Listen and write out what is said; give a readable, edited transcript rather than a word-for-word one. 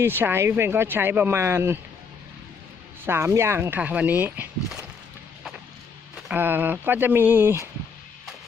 ที่ใช้พี่เพนก็ใช้ประมาณ3อย่างค่ะวันนี้ ก็จะมี